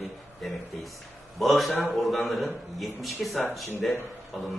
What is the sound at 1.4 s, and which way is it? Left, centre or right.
A man's voice, centre.